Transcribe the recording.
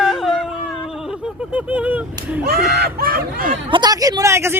Hatakin mo na eh kasi.